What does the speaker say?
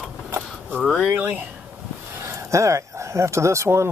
Really? All right, after this one,